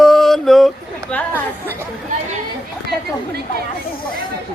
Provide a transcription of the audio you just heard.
No.